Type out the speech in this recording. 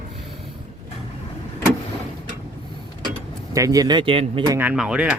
ใจเย็นเลยเจน ไม่ใช่งานเหมาด้วยล่ะ